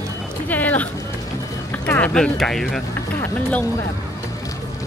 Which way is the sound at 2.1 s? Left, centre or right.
Centre.